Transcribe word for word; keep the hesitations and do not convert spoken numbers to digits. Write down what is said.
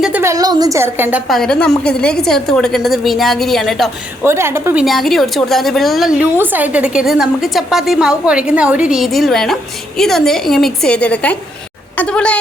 ഇതിനകത്ത് വെള്ളമൊന്നും ചേർക്കേണ്ട, പകരം നമുക്കിതിലേക്ക് ചേർത്ത് കൊടുക്കേണ്ടത് വിനാഗിരിയാണ് കേട്ടോ. ഒരടപ്പ് വിനാഗിരി ഒഴിച്ച് കൊടുത്താൽ മതി. വെള്ളം ലൂസായിട്ട് എടുക്കരുത്. നമുക്ക് ചപ്പാത്തി മാവ് കുഴയ്ക്കുന്ന ഒരു രീതിയിൽ വേണം ഇതൊന്ന് ഇങ്ങനെ മിക്സ് ചെയ്തെടുക്കാൻ. അതുപോലെ.